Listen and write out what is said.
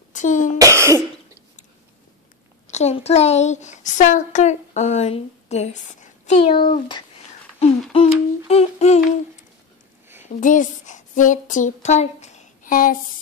Teams can play soccer on this field. This city park has.